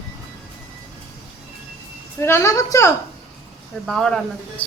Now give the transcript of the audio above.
তুমি রান্না করছো? বাবা রান্না করছে।